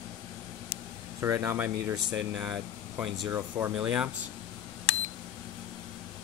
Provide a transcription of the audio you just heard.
So right now my meter's sitting at 0.04 milliamps.